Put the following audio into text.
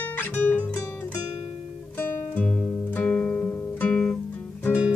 (no speech)